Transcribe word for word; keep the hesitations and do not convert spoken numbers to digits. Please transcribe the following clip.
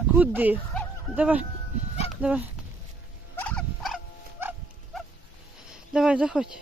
Куди? Давай, давай. Давай, заходь.